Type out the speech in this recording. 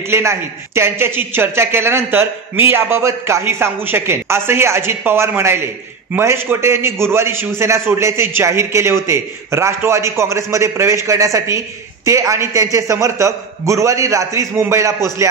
भेटले नाहीत. त्यांच्याशी चर्चा केल्यानंतर मी याबाबत काही सांगू शकेन, असंही अजित पवार म्हणाले. महेश कोठे यांनी गुरुवारी शिवसेना सोडल्याचे जाहीर केले होते. राष्ट्रवादी काँग्रेसमध्ये प्रवेश करण्यासाठी ते आणि त्यांचे समर्थक गुरुवारी रात्रीच मुंबईला पोहोचले.